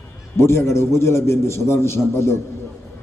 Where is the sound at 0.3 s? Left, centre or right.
Left.